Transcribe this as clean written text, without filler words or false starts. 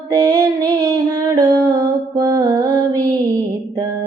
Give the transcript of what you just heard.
તેને હડો પવિત્ર.